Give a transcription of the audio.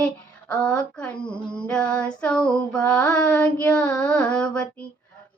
અખંડ સૌભાગ્યવતી.